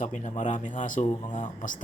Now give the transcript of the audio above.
Na maraming aso, mga mas.